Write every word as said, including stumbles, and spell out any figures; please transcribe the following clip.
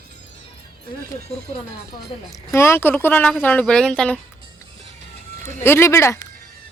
ಹ್ಞೂ, ಕುರ್ಕುರ ಅನ್ನಕತ್ತ ನೋಡಿ ಬೆಳಗಿನ ತಾನು. ಇರ್ಲಿ ಬಿಡ.